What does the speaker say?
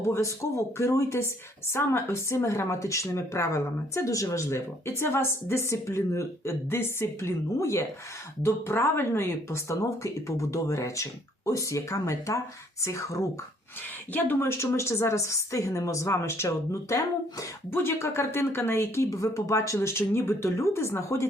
Обов'язково керуйтесь саме ось цими граматичними правилами. Це дуже важливо. І це вас дисциплінує до правильної постановки і побудови речень. Ось яка мета цих рук. Я думаю, що ми ще зараз встигнемо з вами ще одну тему. Будь-яка картинка, на якій би ви побачили, що нібито люди знаходяться.